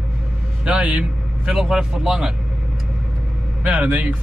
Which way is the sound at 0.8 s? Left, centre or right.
Right.